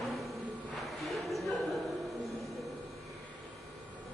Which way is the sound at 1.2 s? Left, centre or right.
Centre.